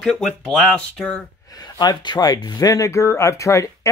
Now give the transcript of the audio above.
It with Blaster. I've tried vinegar. I've tried